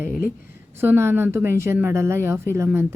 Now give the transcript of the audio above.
ಹೇಳಿ. ಸೊ ನಾನಂತೂ ಮೆನ್ಷನ್ ಮಾಡಲ್ಲ ಯಾವ ಫಿಲಮ್ ಅಂತ.